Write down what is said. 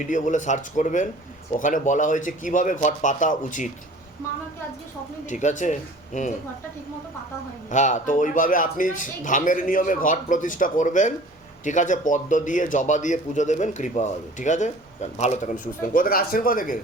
Video বলে search করবেন, ওখানে বলা হয়েছে কিভাবে ঘট পাতা উচিত। মা আমাকে আজকে স্বপ্নে ঠিক আছে? যে ঘরটা ঠিক মতো পাতা হয়নি। হ্যাঁ, তো ওইভাবে আপনি ধামের নিয়মে ঘট প্রতিষ্ঠা করবেন, ঠিক আছে? পদ্ম দিয়ে জবা দিয়ে পুজো দেবেন, কৃপা হবে, ঠিক আছে? ভালো থাকেন, সুস্থ থাকেন। কোথা থেকে আসছেন, কোথা থেকে?